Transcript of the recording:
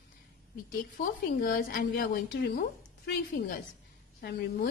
We take 4 fingers and we are going to remove 3 fingers. So I am removing.